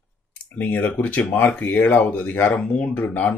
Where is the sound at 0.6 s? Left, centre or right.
Left.